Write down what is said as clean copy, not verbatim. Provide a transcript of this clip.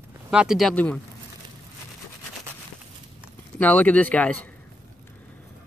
Not the deadly one. Now look at this, guys.